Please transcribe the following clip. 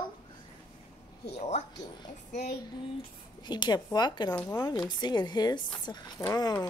He walking and sings. He kept walking along and singing his song.